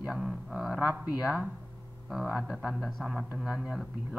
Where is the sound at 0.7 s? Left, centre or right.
Centre.